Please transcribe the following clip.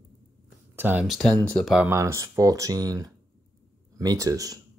times 10 to the power minus 14 meters.